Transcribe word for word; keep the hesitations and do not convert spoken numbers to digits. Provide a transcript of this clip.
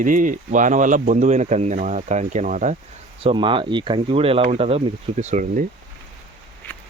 ఇది వాన వల్ల బొందువైన కంది అనమా కంకి అనమాట. సో మా ఈ కంకి కూడా ఎలా ఉంటుందో మీకు చూపిస్తుండండి.